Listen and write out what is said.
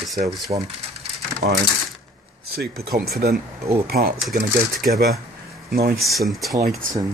Ourselves one. I'm super confident all the parts are going to go together nice and tight and